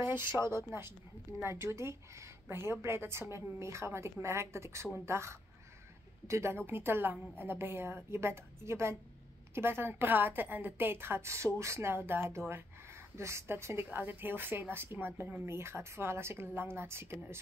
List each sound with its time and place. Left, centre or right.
0.0 s a woman's voice: right